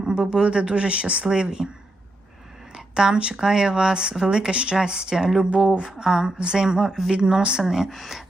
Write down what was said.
Ви будете дуже щасливі. Там чекає вас велике щастя, любов, взаємовідносини.